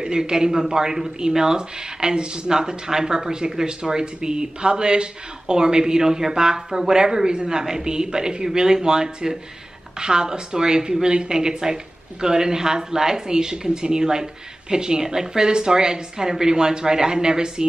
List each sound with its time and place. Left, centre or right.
0.0 s a woman's voice: right